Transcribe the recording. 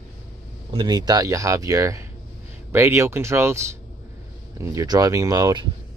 Underneath that you have your radio controls and your driving mode.